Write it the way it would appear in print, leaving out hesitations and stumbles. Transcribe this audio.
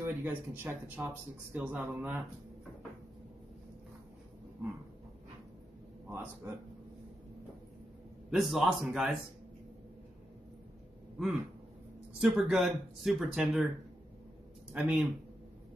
It. You guys can check the chopstick skills out on that. Oh, that's good. This is awesome, guys. Super good, super tender. I mean,